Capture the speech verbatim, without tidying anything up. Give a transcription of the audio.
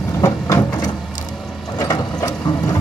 (no speech)